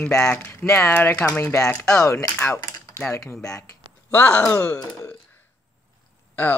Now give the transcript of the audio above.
Back. Now they're coming back. Oh, out. Now they're coming back. Whoa! Oh.